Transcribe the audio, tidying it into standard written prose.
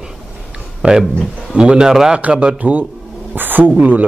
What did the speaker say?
Waaye mu ne raqabatu fuuglu na.